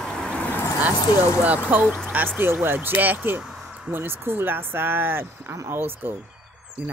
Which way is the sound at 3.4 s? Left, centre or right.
Centre.